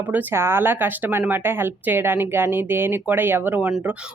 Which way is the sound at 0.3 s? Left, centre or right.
Right.